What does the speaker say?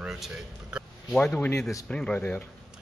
Rotate. Why do we need the spring right there?